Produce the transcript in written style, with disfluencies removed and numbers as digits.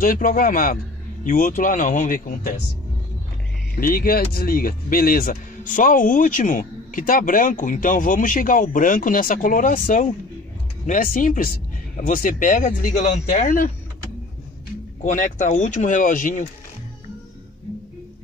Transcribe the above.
Dois programados. E o outro lá não, vamos ver o que acontece. Liga, desliga. Beleza. Só o último que tá branco. Então vamos chegar ao branco nessa coloração. Não é simples. Você pega, desliga a lanterna, conecta o último reloginho.